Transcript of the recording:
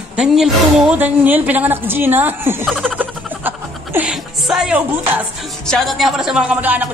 Daniel to, Daniel, pinanganak ni Gina. Sayaw butas. Shoutout nga pala sa mga kamag-anak ko.